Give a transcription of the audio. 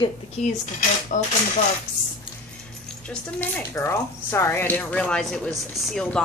Get the keys to help open the box. Just a minute, girl. Sorry, I didn't realize it was sealed.